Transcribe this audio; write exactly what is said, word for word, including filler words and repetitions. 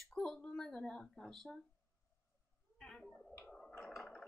Açık olduğuna göre arkadaşlar.